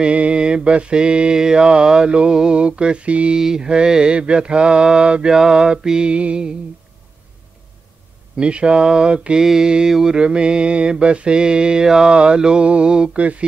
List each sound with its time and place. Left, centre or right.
0.0 s mantra: right
3.3 s mantra: centre
8.4 s mantra: right